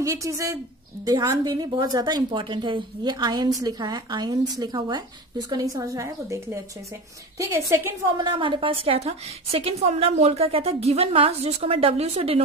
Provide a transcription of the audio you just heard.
ये चीजें ध्यान देनी बहुत ज्यादा इंपॉर्टेंट है। ये आयंस लिखा है, आयंस लिखा हुआ है, जिसको नहीं समझ आया वो देख ले अच्छे से, ठीक है। सेकंड फॉर्मूला हमारे पास क्या था, सेकंड फॉर्मूला मोल का क्या था, गिवन मास, जिसको मैं W से डिनोट।